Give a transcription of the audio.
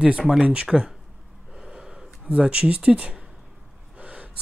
Здесь маленечко зачистить.